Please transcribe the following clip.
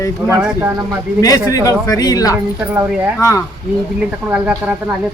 ಇದು ಮಾಡಿಸಿ. ನಮ್ಮ ಬೀದಿ ಮೇಸ್ತ್ರಿಗಳು ಸರಿ ಇಲ್ಲ. ನಿಂತಾರಲ್ಲ ಅವ್ರಿಗೆ. ಈ ಬಿಲ್ಲಿಂಗ್ ತಗೊಂಡು ಅಲ್ಗಾಕರ ಅಂತ ಅಲ್ಲೇ.